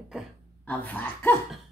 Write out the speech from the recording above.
A vaca?